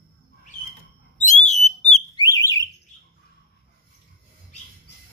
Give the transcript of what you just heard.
(no speech)